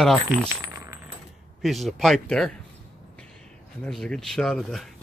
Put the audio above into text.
Cut off these pieces of pipe there. And there's a good shot of the